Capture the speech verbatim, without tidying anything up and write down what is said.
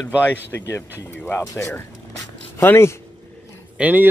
Advice to give to you out there. Honey, any